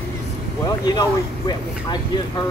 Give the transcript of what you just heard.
Well, you know, I get her.